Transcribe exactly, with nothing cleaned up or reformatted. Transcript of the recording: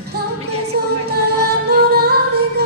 Da questo.